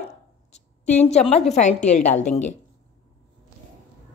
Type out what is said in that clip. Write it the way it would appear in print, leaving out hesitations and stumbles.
3 चम्मच रिफाइंड तेल डाल देंगे।